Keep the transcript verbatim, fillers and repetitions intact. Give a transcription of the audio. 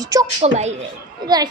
Çok kolay.